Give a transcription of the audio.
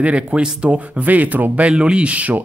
Vedere questo vetro bello liscio.